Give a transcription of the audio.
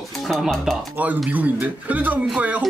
아, 맞다. 아, 이거 미국인데? 편의점 거예요.